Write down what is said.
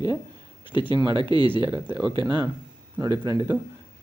Stitching ಮಾಡೋಕ್ಕೆ easy ಆಗುತ್ತೆ, ಓಕೆನಾ? ನೋಡಿ ಫ್ರೆಂಡ್, ಇದು.